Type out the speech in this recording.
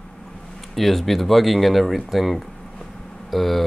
USB debugging and everything.